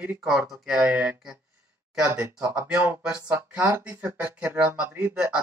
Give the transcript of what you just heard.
Mi ricordo che ha detto: abbiamo perso a Cardiff perché il Real Madrid ha